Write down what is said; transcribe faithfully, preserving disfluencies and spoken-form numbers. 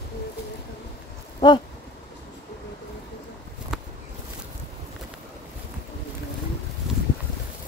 Hvad?